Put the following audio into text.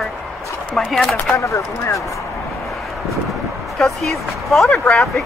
My hand in front of his lens. Because he's photographing.